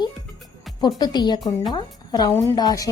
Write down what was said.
పొట్టు తీయకుండా రౌండ్.